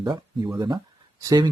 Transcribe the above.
ನೀವು ಅದನ್ನು ಸೇವಿಂಗ್.